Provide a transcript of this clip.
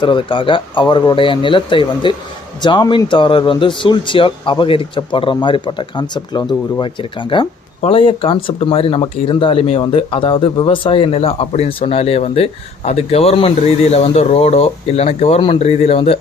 நடத்துறதுக்காக அவர்களுடைய நிலத்தை வந்து ஜாமீன்தாரர் வந்து சூழ்ச்சியால் அபகரிக்கப்படுற மாதிரிப்பட்ட கான்செப்டில் வந்து உருவாக்கியிருக்காங்க. பழைய கான்செப்ட் மாதிரி நமக்கு இருந்தாலுமே வந்து அதாவது விவசாய நிலம் அப்படின்னு சொன்னாலே வந்து அது கவர்மெண்ட் ரீதியில் வந்து ரோடோ இல்லைன்னா கவர்மெண்ட் ரீதியில் வந்து